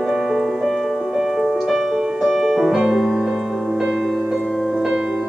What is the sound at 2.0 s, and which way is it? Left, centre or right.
Music, centre.